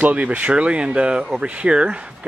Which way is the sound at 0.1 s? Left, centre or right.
Right.